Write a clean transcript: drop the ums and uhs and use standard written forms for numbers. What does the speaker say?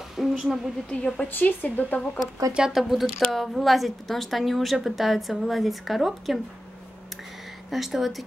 Нужно будет ее почистить до того, как котята будут вылазить, потому что они уже пытаются вылазить с коробки. Так что вот.